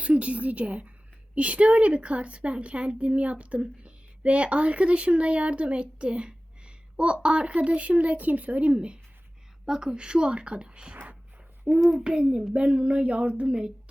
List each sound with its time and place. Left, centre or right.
0.0 s a woman's voice: right
11.7 s a child's voice: centre
12.0 s a woman's voice: right